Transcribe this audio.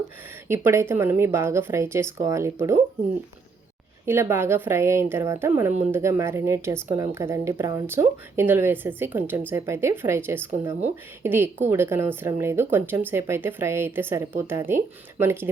ఇప్పుడైతే మనం బాగా ఫ్రై చేసుకోవాలి. ఇప్పుడు ఇలా బాగా ఫ్రై అయిన తర్వాత మనం ముందుగా మ్యారినేట్ చేసుకున్నాం కదండి ప్రాన్స్, ఇందులో వేసేసి కొంచెం సేపు అయితే ఫ్రై చేసుకుందాము. ఇది ఎక్కువ ఉడకనవసరం లేదు, కొంచెం సేపు అయితే ఫ్రై అయితే సరిపోతుంది మనకి. ఇది.